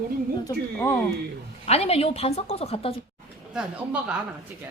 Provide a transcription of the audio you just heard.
좀, 어. 아니면 요 반 섞어서 갖다 줄. 난 엄마가 안아가 찌게.